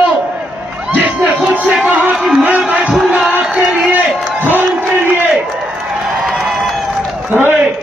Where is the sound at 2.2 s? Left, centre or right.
Centre.